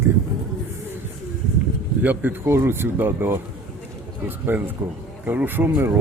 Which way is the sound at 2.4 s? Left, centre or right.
Right.